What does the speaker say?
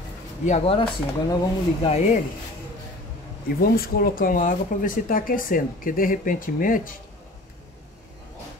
E agora sim, agora nós vamos ligar ele e vamos colocar uma água para ver se está aquecendo, porque de repentemente.